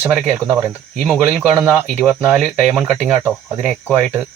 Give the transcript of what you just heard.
വരെ കേൾക്കുന്ന പറയുന്നത്. ഈ മുകളിൽ കാണുന്ന 24 ഡയമണ്ട് കട്ടിംഗ് ആട്ടോ, അതിന് എക്കോ ആയിട്ട്.